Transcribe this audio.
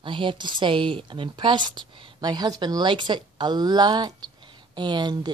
I have to say, I'm impressed. My husband likes it a lot, and